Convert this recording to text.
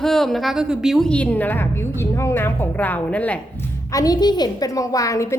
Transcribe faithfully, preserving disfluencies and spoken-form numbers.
พิ่มนะคะก็คือ built-in นั่นแหละค่ะ built-in ห้องน้ำของเรานั่นแหละ อันนี้ที่เห็นเป็นวางๆนี่เป็น